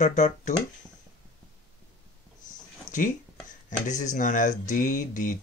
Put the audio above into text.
Dot dot to T, and this is known as DDT.